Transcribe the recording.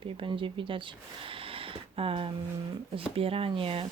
Lepiej będzie widać zbieranie.